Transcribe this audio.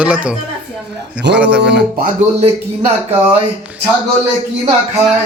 তো পারা যাবে না। পাগলে কি না খায়, ছাগলে কি না খায়।